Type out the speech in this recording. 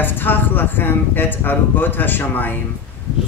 אפתח לכם את ארובות השמיים.